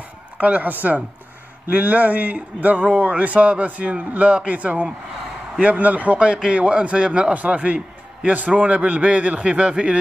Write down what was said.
قال حسان: لله در عصابة لاقيتهم يا ابن الحقيق وأنت يا ابن الأشرف، يسرون بالبيض الخفاف.